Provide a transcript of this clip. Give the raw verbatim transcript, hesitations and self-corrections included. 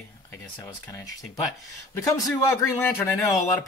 I guess that was kinda interesting. But when it comes to uh, Green Lantern, I know a lot of